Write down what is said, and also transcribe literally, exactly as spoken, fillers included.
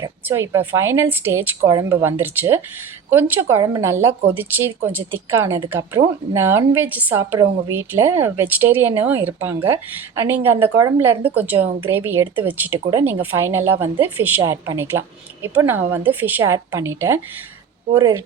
So இப்போ final stage குழம்பு வந்துருச்சு. கொஞ்சம் குழம்பு நல்லா கொதித்து கொஞ்சம் திக்கானதுக்கப்புறம், நான்வெஜ் சாப்பிட்றவங்க வீட்டில் வெஜிடேரியனும் இருப்பாங்க. நீங்கள் அந்த குழம்புலேருந்து கொஞ்சம் கிரேவி எடுத்து வச்சுட்டு கூட நீங்கள் ஃபைனலாக வந்து ஃபிஷ்ஷை ஆட் பண்ணிக்கலாம். இப்போ நான் வந்து ஃபிஷ்ஷை ஆட் பண்ணிட்டேன். ஒரு.